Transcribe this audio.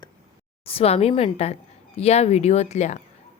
स्वामी म्हणतात, या व्हिडिओतल्या.